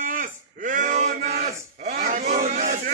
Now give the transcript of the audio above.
Αιώνας, αγώνας.